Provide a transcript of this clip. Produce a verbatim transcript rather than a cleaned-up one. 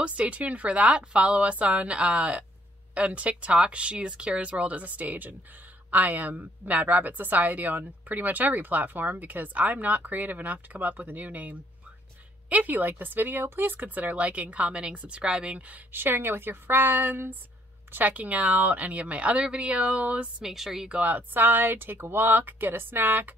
Stay tuned for that. Follow us on, uh, on TikTok. She's Kira's World as a Stage, and I am Mad Rabbit Society on pretty much every platform because I'm not creative enough to come up with a new name. If you like this video, please consider liking, commenting, subscribing, sharing it with your friends, checking out any of my other videos. Make sure you go outside, take a walk, get a snack.